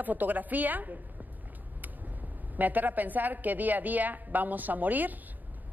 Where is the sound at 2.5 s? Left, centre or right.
Right.